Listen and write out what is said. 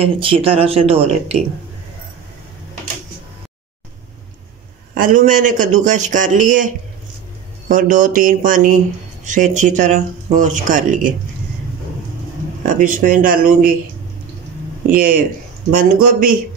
अच्छी तरह से धो लेती हूँ। आलू मैंने कद्दूकश कर लिए और 2-3 पानी से अच्छी तरह वॉश कर लिए। अब इसमें डालूंगी ये बंद गोभी।